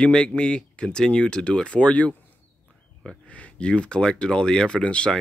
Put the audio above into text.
You make me continue to do it for you. You've collected all the evidence.